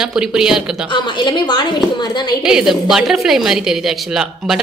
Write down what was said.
பொறி பொறியா இருக்குதா? ஆமா, எல்லாமே வான வெடிக்க மாதிரி தான். நைட் இது பட்டர்ஃப்ளை மாதிரி தெரியுது ஆக்சுவலா.